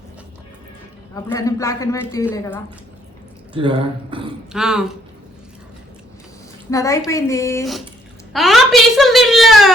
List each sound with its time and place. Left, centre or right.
1.1 s a man's voice: centre
3.5 s speech: centre
4.5 s speech: centre
6.7 s a man's voice: centre